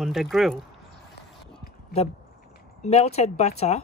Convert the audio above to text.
On the grill. The melted butter.